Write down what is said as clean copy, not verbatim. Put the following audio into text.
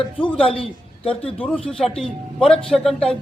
चूक झाली तर ती दुरुस्तीसाठी परत सेकंड टाइम.